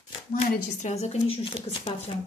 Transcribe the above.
Mai înregistrează, că nici nu știu cât spațiu am.